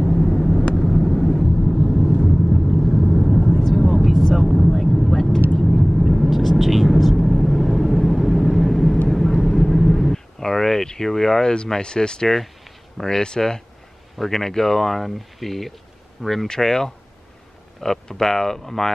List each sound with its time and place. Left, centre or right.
0.0 s vehicle: centre
10.1 s a sound: centre
10.9 s speech: centre
11.4 s speech: left
14.1 s speech: centre
14.4 s speech: centre